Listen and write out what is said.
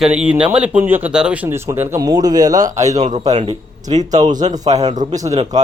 కానీ ఈ నెమలి పుంజు యొక్క ధర విషయం తీసుకుంటే కనుక 3,500 రూపాయలండి. 3,500 రూపీస్ దీని.